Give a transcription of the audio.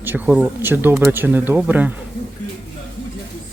Чи добре, чи не добре.